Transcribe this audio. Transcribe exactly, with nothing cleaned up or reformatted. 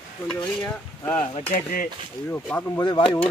கொஞ்சம் வைங்க. ஆ வச்சாச்சு. ஐயோ, பார்க்கும்போதே வாய் ஊறு.